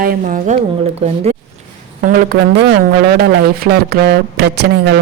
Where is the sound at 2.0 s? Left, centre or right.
Right.